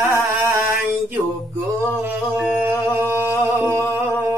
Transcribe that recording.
Juga.